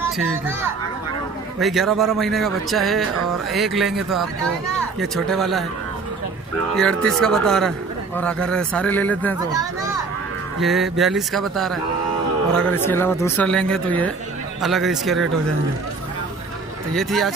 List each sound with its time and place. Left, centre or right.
1.6 s speech: centre
6.7 s speech: centre
10.6 s speech: centre
16.9 s speech: centre